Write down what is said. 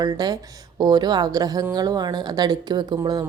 അവളുടെ ഓരോ ആഗ്രഹങ്ങളുമാണ് അത് അടുക്കി വെക്കുമ്പോൾ.